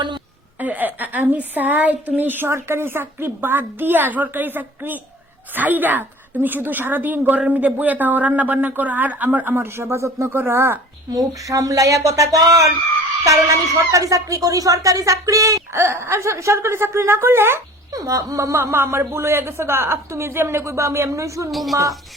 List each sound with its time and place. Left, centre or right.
0.6 s a woman's voice: right
11.1 s speech: right
15.7 s speech: right
17.9 s speech: right
21.5 s speech: centre